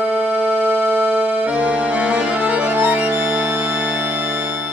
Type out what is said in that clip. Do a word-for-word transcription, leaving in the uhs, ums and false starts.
(no speech)